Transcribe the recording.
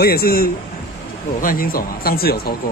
我也是，我算新手嘛，上次有抽过。